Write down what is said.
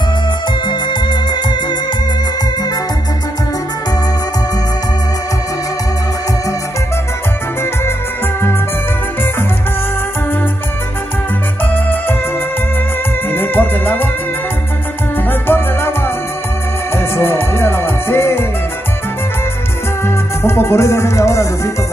Y no importa el agua, no importa el agua. Eso, mira el agua, sí. Un popurrí de media hora, Luisito.